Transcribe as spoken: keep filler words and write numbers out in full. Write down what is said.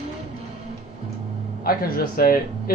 I can just say.